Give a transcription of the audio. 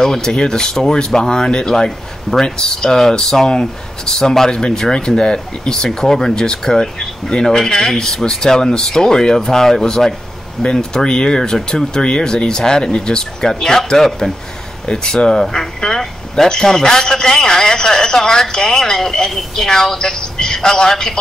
And to hear the stories behind it, like Brent's song, Somebody's Been Drinking, that Easton Corbin just cut, you know, he was telling the story of how it was like been 3 years or 2-3 years that he's had it, and it just got picked up. And it's that kind of that's the thing. I mean, it's a hard game, and you know, a lot of people